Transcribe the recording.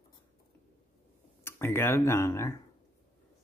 I got it on there.